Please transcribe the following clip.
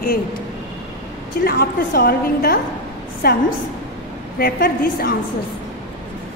8. Children, after solving the sums, refer these answers.